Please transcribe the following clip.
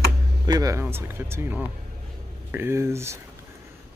Look at that, now it's like 15, wow. Here is